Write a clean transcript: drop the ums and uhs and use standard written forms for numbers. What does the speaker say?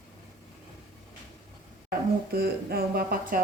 മൂത്ത് ഇതാകുമ്പോൾ ആ പച്ച.